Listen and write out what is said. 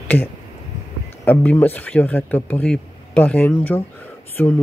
Che abbiamo sfiorato per il pareggio. Sono.